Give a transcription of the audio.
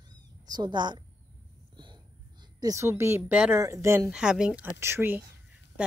So that this will be better than having a tree.